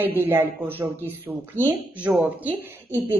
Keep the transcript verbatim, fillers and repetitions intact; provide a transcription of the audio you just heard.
Знайди ляльку в жовтій сукні, жовті, і під.